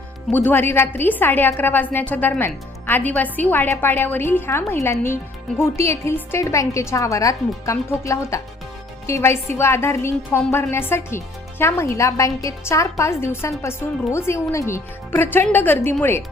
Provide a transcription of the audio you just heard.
बुधवारी रात्री 11:30 वाजण्याच्या दरम्यान आदिवासी वाड्यापाड्यावरील ह्या महिलांनी घोटी येथील स्टेट बँकेच्या आवारात मुक्काम ठोकला होता. केवायसी व आधार लिंक फॉर्म भरण्यासाठी ह्या महिला बँकेत 4-5 दिवसांपासून रोज येऊनही प्रचंड गर्दीमुळे.